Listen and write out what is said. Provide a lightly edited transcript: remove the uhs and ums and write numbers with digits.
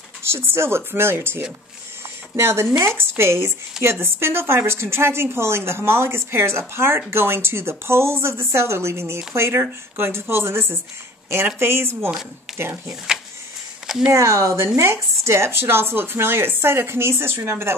Should still look familiar to you. Now the next phase, you have the spindle fibers contracting, pulling the homologous pairs apart, going to the poles of the cell. They're leaving the equator, going to the poles, and this is anaphase 1 down here. Now the next step should also look familiar. It's cytokinesis. Remember that.